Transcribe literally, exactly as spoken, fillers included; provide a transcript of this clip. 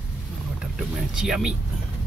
Waterjum yang ciami.